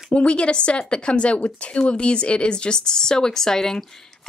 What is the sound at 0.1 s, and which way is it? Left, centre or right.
Speech, left.